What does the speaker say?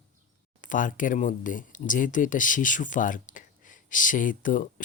পার্কের মধ্যে যেহেতু এটা শিশু পার্ক, সেহেতু।